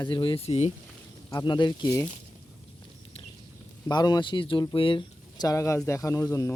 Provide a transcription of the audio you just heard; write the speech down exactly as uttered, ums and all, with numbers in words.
হাজির হয়েছি আপনাদেরকে বারো মাসি জলপাইয়ের চারা গাছ দেখানোর জন্য।